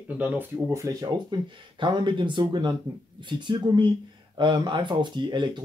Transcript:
Und dann auf die Oberfläche aufbringt, kann man mit dem sogenannten Fixiergummi einfach auf die Elektrode.